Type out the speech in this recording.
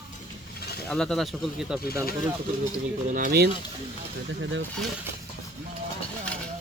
আল্লাহ তাআলা সকলকে তৌফিক দান করুন, সকলকে কবুল করুন, আমিন। দেখা দাও একটু।